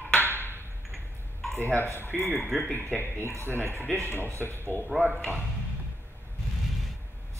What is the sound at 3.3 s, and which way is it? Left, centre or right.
A man's voice, right.